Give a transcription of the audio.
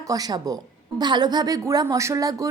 কষাবো। ভালোভাবে গুঁড়া মশলাগুলো।